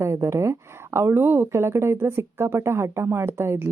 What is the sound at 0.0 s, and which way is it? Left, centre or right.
A woman's voice, right.